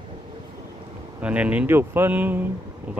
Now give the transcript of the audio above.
2点06分。